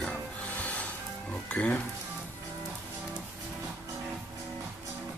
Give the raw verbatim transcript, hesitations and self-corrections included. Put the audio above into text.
Okay.